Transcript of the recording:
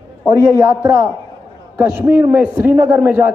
और ये यात्रा कश्मीर में श्रीनगर में जाकर।